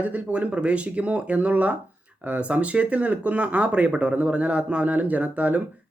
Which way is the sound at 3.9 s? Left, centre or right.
Centre.